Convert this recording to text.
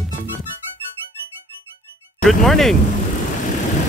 Good morning!